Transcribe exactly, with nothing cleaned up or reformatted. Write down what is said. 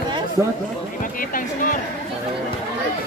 Dos. Makita ang score.